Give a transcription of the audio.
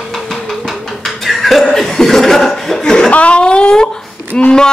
Oh my.